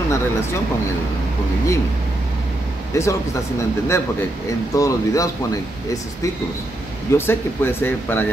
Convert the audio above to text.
Una relación con el Jimmy. Eso es lo que está haciendo entender, porque en todos los videos pone esos títulos. Yo sé que puede ser para